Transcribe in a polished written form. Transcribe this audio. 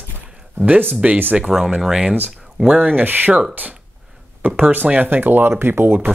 This basic Roman Reigns wearing a shirt. But personally, I think a lot of people would